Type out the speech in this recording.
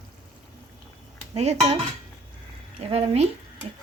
দেখেছ? এবার আমি।